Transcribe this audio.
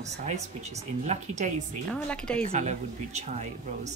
Size, which is in Lucky Daisy. Oh, Lucky Daisy. The color would be Chai Rose.